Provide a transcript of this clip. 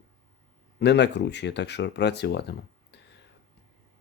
Не накручує, так що працюватиме.